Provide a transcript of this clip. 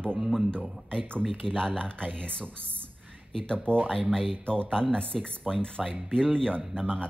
Buong mundo ay kumikilala kay Jesus. Ito po ay may total na 6.5 billion na mga